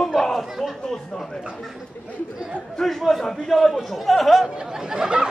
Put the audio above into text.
Má toto znamená? Chceš ma zabiť, alebo čo? Aha.